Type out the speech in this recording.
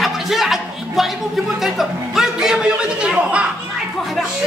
ꯁꯤ ꯏꯃꯨꯡꯁꯤꯕꯨ ꯀꯩ ꯇꯧ? ꯅꯣꯏ ꯀꯦꯕ ꯌꯨꯝꯗ ꯀꯩꯅꯣ, ꯍꯥ? ꯉꯥꯏꯈꯣ ꯍꯥꯏꯕ꯫